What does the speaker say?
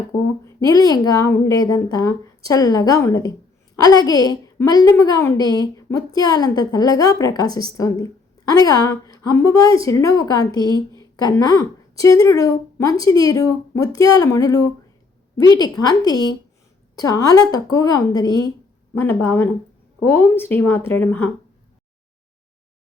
నిలయంగా ఉండేదంతా చల్లగా ఉన్నది. అలాగే మలినముగా ఉండే ముత్యాలంత తెల్లగా ప్రకాశిస్తుంది. అనగా అమ్మవారి చిరునవ్వు కాంతి కన్నా చంద్రుడు, మంచినీరు, ముత్యాల మణులు వీటి కాంతి చాలా తక్కువగా ఉందని మన భావన. ఓం శ్రీమాత్రే నమః.